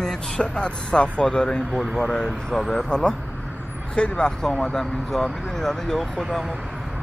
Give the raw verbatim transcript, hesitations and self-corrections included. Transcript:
چقدر صفا داره این بلوار الیزابت. حالا خیلی وقت آمدم اینجا، می‌دونید الان یهو خودم.